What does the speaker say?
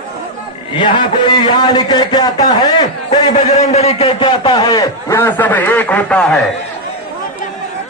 यहाँ कोई या अली कह के आता है, कोई बजरंगबली कह के आता है, यहाँ सब एक होता है.